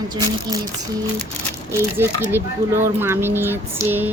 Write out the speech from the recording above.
জন্য কিনেছি। এই যে ক্লিপগুলো ওর মামি নিয়েছে।